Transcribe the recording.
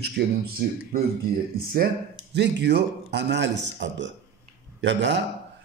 Üçgenimsi bölgeye ise regio analis adı ya da